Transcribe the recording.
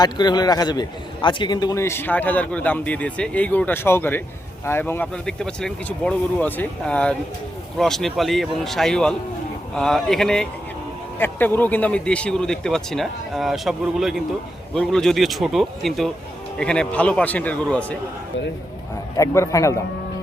60 করে হলে রাখা যাবে। আজকে কিন্তু উনি 60,000 করে দাম দিয়ে দিয়েছে এই গরুটা সহকারে। এবং আপনারা দেখতে পাচ্ছিলেন কিছু বড় গরু আছে, ক্রস নেপালি এবং শাহিওয়াল। এখানে একটা গরু কিন্তু আমি দেশি গরু দেখতে পাচ্ছি না। সব গরুগুলোই কিন্তু, গরুগুলো যদিও ছোট কিন্তু এখানে ভালো পার্সেন্টের গরু আছে। হ্যাঁ, একবার ফাইনাল দাম।